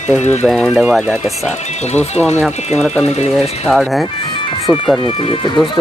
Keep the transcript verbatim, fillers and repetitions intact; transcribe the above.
हुए बैंड बाजा के साथ। तो दोस्तों हम यहाँ पर कैमरा करने के लिए स्टार्ट हैं शूट करने के लिए। तो दोस्तों।